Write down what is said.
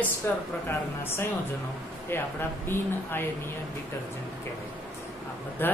એસ્ટર પ્રકારના સંયોજનો એ આપણા બિન આયનીય ડિટર્જન્ટ કહેવાય. આ બધા.